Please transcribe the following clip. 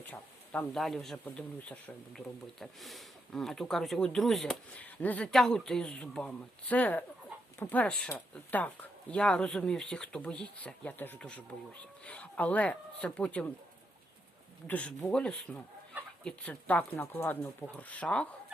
Хоча б. Там далі вже подивлюся, що я буду робити. А то кажуть, ой, друзі, не затягуйте із зубами. Це, по-перше, так, я розумію всіх, хто боїться, я теж дуже боюся. Але це потім дуже болісно, і це так накладно по грошах.